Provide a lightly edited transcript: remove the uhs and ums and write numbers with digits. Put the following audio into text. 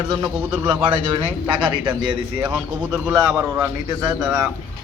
জন্য কবুতরগুলো পাঠাই দেবে নাই, টাকা রিটার্ন দিয়ে দিছি। এখন কবুতরগুলো আবার ওরা নিতে চায়, তারা।